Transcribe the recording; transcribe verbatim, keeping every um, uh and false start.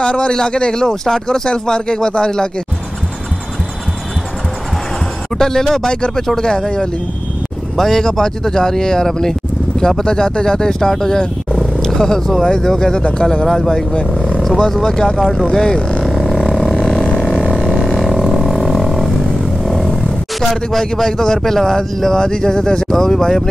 चार बार हिला के देख लो, स्टार्ट करो सेल्फ मार के एक बार तार हिला के। स्कूटर ले लो, बाइक घर पे छोड़ के आएगा ये वाली। भाई एक अपाची तो जा रही है यार अपनी, क्या पता जाते जाते स्टार्ट हो जाए। सो भाई देखो कैसे धक्का लग रहा है आज बाइक में, सुबह सुबह क्या कांड हो गया ये। कार्तिक भाई की बाइक तो घर पे लगा लगा दी जैसे तैसे, तो अभी भाई अपने।